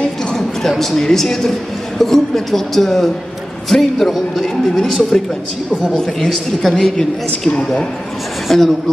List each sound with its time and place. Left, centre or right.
0.0 s a sound: centre
0.7 s a woman's voice: centre
5.9 s a woman's voice: centre
7.4 s a woman's voice: centre
8.5 s a man's voice: centre